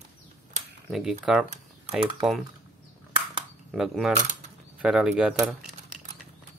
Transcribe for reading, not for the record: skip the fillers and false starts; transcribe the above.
Magikarp, Aipom, Magmar, Feraligatr.